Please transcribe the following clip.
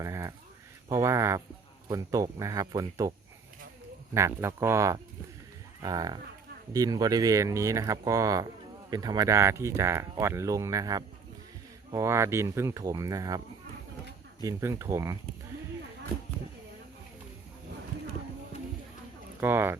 นะฮะเพราะว่าฝนตกนะครับ ฝนตกหนักแล้วก็ ดินบริเวณนี้นะครับ ก็เป็นธรรมดาที่จะอ่อนลงนะครับ เพราะว่าดินเพิ่งถมนะครับ ดินเพิ่งถม ก็